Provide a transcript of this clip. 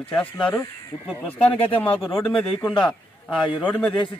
చేస్తున్నారు. ఇప్పుడు ప్రస్తుతానికైతే మాకు రోడ్డు మీద వేయకుండా ఈ రోడ్డు మీద వేసి.